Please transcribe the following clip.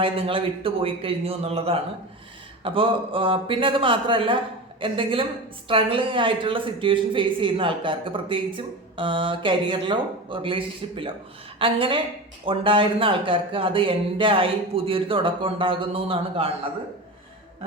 നിങ്ങളെ വിട്ടുപോയി കഴിഞ്ഞു എന്നുള്ളതാണ്. അപ്പോൾ പിന്നെ അത് മാത്രമല്ല, എന്തെങ്കിലും സ്ട്രഗിളിങ് ആയിട്ടുള്ള സിറ്റുവേഷൻ ഫേസ് ചെയ്യുന്ന ആൾക്കാർക്ക്, പ്രത്യേകിച്ചും കരിയറിലോ റിലേഷൻഷിപ്പിലോ അങ്ങനെ ഉണ്ടായിരുന്ന ആൾക്കാർക്ക് അത് എൻഡായി പുതിയൊരു തുടക്കം ഉണ്ടാകുന്നു എന്നാണ് കാണുന്നത്.